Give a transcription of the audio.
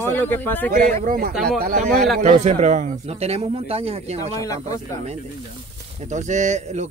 No, lo que pasa es que broma, estamos en la costa. Pero siempre van. No tenemos montañas aquí en Ahuachapán prácticamente. Entonces, lo